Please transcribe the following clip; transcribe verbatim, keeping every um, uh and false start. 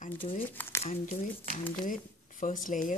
Undo it, undo it, undo it. First layer.